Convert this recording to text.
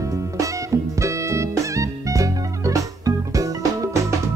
(no speech)